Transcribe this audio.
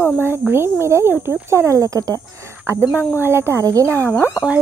Green Mirror YouTube channel එකට. අද මං ඔයාලට අරගෙන ආවා.